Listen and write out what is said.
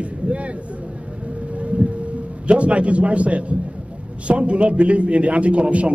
Yes. Just like his wife said, some do not believe in the anti-corruption.